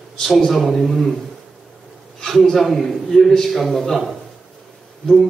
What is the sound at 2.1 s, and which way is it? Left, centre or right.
A man's voice, centre.